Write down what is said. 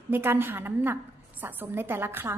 ในการหาน้ำหนักสะสมในแต่ละครั้ง